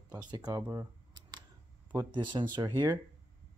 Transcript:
Plastic cover. Put the sensor here.